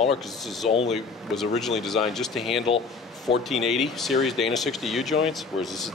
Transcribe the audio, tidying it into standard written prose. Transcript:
Because this was originally designed just to handle 1480 series Dana 60 U-joints, whereas this is